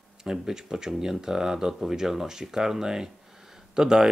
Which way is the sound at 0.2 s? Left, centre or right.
Centre.